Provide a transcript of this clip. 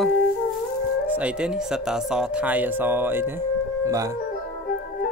ស្អីទេនេះសិតតែអក្សរថៃអក្សរអីទេបាទ។